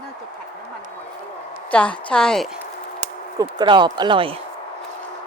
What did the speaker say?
น่าจะผัดน้ำมันหอยอร่อยนะ จ้ะใช่ กรุบกรอบอร่อย